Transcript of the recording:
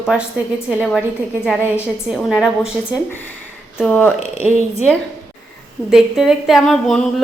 পাশ থেকে ছেলে বাড়ি থেকে যারা এসেছে ওনারা বসেছেন। তো এই যে দেখতে দেখতে আমার বোনগুলো।